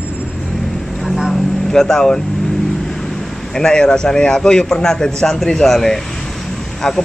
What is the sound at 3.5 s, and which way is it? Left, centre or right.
A man's voice, centre.